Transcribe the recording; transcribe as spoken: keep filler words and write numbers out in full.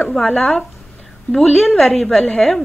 वाला Boolean variable है।